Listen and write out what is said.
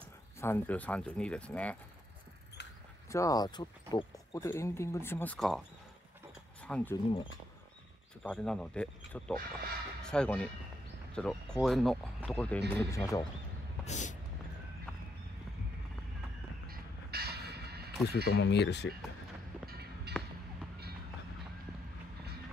30、32ですね。じゃあ、ちょっとここでエンディングにしますか。32もちょっとあれなので、ちょっと最後に、ちょっと公園のところでエンディングにしましょう。給水塔も見えるし。